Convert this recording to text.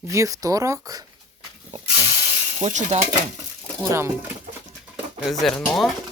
Вівторок. Хочу дати курам зерно.